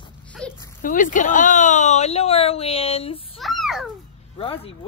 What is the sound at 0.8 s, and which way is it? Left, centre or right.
Speech, left.